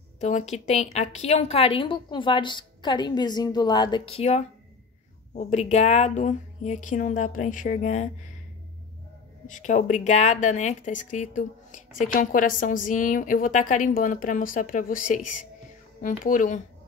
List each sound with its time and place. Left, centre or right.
0.2 s a woman's voice: left
9.5 s speech: left